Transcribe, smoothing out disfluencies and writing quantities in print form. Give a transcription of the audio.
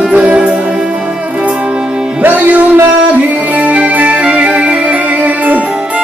But you're not here.